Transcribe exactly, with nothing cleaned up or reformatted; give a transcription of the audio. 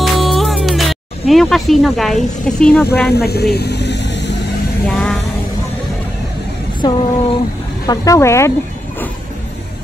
Ngayon yung casino, guys. Casino Grand Madrid. Yan. So, pagtawid,